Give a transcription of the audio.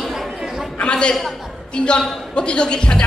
আমাদের তিনজন প্রতিযোগীর সাথে।